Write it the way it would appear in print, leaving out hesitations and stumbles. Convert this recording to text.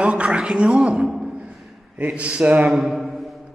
Are cracking on. It's